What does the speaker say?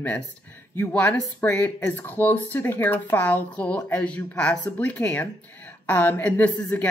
Mist. You want to spray it as close to the hair follicle as you possibly can. And this is, again,